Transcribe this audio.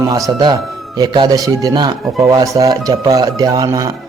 ಮಾಸದ ಏಕಾದಶಿ ದಿನ ಉಪವಾಸ, ಜಪ, ಧ್ಯಾನ.